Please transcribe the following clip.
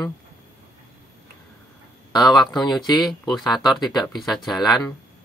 Waktu nyuci pulsator tidak bisa jalan.